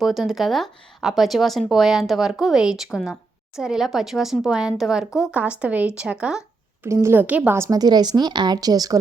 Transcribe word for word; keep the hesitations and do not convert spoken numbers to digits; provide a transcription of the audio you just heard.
పోతుంది కదా, ఆ పచ్చివాసన పోయేంత వరకు వేయించుకుందాం. సరే, ఇలా పచ్చివాసన పోయేంత వరకు కాస్త వేయించాక ఇప్పుడు ఇందులోకి బాస్మతి రైస్ని యాడ్ చేసుకోవాలి.